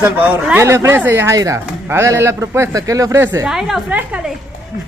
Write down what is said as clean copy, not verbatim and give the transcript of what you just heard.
Salvador. ¿Qué le ofrece, Yajaira? Hágale la propuesta, ¿qué le ofrece? Yajaira, ofrézcale.